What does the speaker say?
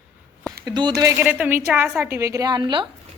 दूध वगैरे तर मी चहासाठी वगैरे आणलं.